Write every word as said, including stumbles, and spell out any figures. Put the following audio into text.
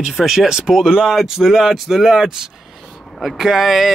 Fresh yet? Support the lads, the lads, the lads. Okay.